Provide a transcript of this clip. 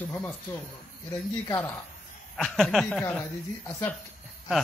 शुभमस्तु। यदङ्गीकारः, अङ्गीकारः इति असेप्ट्।